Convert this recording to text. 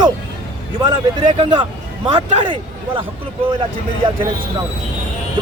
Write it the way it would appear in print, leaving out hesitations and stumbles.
ఇవాళ వ్యతిరేకంగా మాట్లాడి ఇవాళ హక్కులు పోయేలా మీరు ఇవాళ చర్యలు.